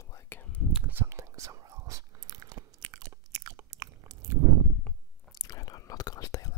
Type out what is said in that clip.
Like something somewhere else. And I'm not gonna stay.